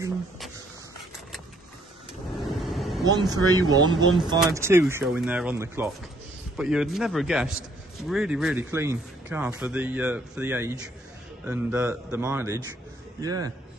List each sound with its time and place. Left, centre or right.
2.4 s vehicle: centre
3.1 s speech: centre